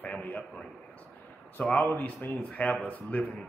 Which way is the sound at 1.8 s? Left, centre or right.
Left.